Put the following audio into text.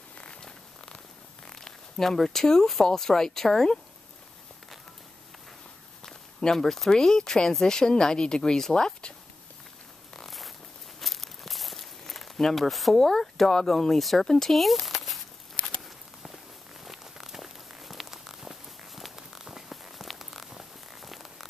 Number 2, false right turn. Number 3, transition 90 degrees left. Number 4, dog only serpentine.